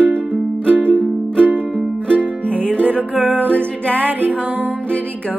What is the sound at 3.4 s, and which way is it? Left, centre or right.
Music, left.